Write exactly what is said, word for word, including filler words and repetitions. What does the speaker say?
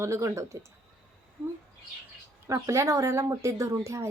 गंडवते त्या. आपल्या नवऱ्याला मुठीत धरून ठेवायचं.